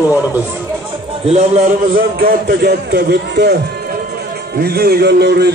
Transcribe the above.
Polvonimiz. Gilamlarimiz ham katta-katta, bitta uyni egallaveraylik.